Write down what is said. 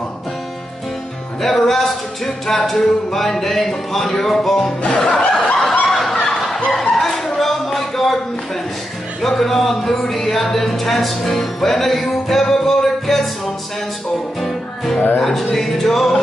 I never asked you to tattoo my name upon your bum. But hanging around my garden fence, looking all moody and intense. When are you ever gonna get some sense? Oh, Angelina Jolie.